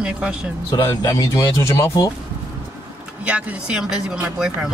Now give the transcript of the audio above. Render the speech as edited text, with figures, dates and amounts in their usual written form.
Me a question. So that means you answer with your mouth full? Yeah, because you see I'm busy with my boyfriend.